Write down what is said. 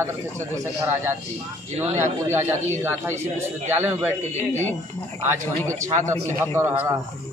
थे चंद्रशेखर आज़ाद जी, जिन्होंने आज पूरी आज़ादी की गाथा इसी विश्वविद्यालय में बैठ के लिख दी। आज वहीं के छात्र अपने हक और।